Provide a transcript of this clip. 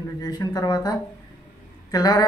చేసిన తర్వాత తెల్లారి.